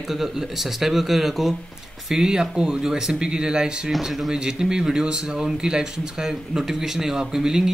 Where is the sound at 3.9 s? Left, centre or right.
Centre.